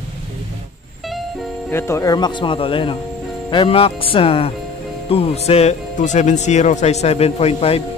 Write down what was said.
Ito, Air Max mga tol, ayan o. Air Max 270 size 7.5.